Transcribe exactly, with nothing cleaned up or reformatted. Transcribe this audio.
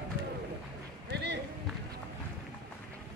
Ready?